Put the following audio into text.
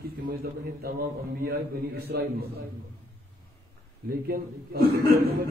کہِ تِم ٲسۍ دَپان، ہے، تمام انبیاء آے بنی اسرائیل منٛز۔ لیکن تَتھ پیغمبر۔